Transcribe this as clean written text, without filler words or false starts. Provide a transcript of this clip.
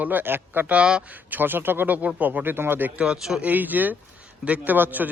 হলো 1 কাঠা 6 শতকের ওপর প্রপার্টি তোমরা দেখতে পাচ্ছ। এই যে দেখতে পাচ্ছ।